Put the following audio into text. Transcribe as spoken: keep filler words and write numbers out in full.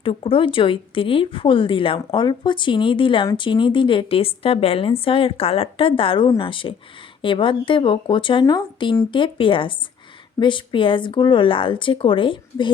টুকরো জয়িত্রীর ফুল দিলাম, অল্প চিনি দিলাম। চিনি দিলে টেস্টটা ব্যালেন্স হয় আর কালারটা দারুণ আসে। এবার দেব কোচানো তিনটে পেঁয়াজ। বেশ পেঁয়াজগুলো লালচে করে ভেজে।